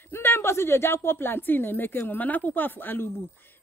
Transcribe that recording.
Ndị mbọsị ji eji akwụkwọ plantain emeke nwe, mana akwụkwọ afụ ala ugbu.